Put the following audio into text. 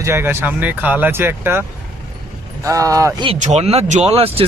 জায়গা, সামনে খাল আছে একটা। এই ঝর্ণার জল আসছে।